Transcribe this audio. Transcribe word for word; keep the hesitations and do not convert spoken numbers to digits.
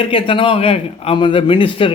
செயற்கைத்தனமாக அந்த மினிஸ்டர்.